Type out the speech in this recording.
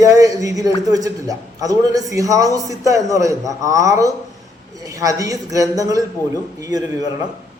രീതിയിൽ എടുത്തു വെച്ചിട്ടില്ല. അതുകൊണ്ട് തന്നെ സിഹാഹു സിത്ത എന്ന് പറയുന്ന 6 ഹദീസ് ഗ്രന്ഥങ്ങളിൽ പോലും ഈ ഒരു വിവരണം